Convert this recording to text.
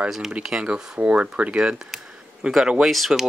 But he can go forward pretty good. We've got a waist swivel.